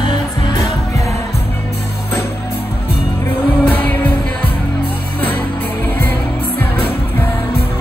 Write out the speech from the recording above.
ทับกัน รู้ไว้เรื่องนั้นมันไม่เห็นสำคัญ